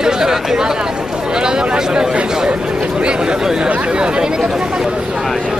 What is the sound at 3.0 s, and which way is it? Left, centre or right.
Speech, right.